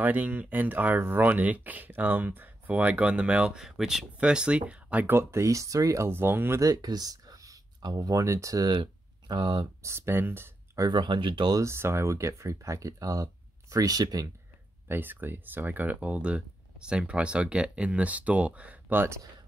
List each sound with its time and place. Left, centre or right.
0.0 s speech: right
5.0 s speech: right
6.1 s speech: right
6.6 s speech: right
9.3 s speech: right
9.8 s speech: right
10.9 s speech: right
11.6 s speech: right
14.9 s speech: right